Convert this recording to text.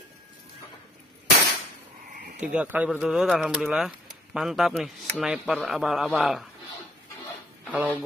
Tiga kali berturut-turut, alhamdulillah. Mantap nih, sniper abal-abal. Halo.